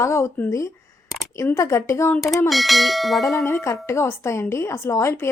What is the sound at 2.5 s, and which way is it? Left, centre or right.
Bell, centre.